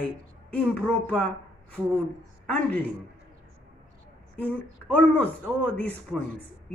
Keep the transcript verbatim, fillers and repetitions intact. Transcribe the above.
Improper food handling. In almost all these points.